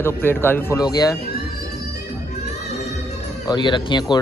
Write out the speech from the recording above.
तो पेट काफ़ी फुल हो गया है। और ये रखी है कोल्ड।